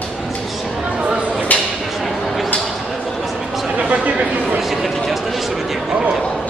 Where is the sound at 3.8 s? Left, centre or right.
Right.